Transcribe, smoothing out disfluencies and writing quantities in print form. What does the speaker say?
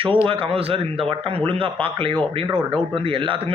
ஷோவை கமல் சார் இந்த வட்டம் ஒழுங்காக பார்க்கலையோ அப்படின்ற ஒரு டவுட் வந்து எல்லாத்துக்குமே.